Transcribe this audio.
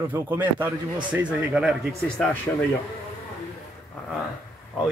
Ver o comentário de vocês aí, galera. O que que vocês estão achando aí, ó? Ah, ó.